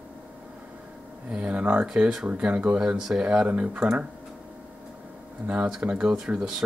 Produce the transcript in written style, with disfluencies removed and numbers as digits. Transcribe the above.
And in our case, we're going to go ahead and say add a new printer. And now it's going to go through the